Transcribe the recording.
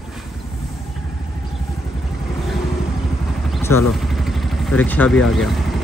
चलो रिक्शा भी आ गया।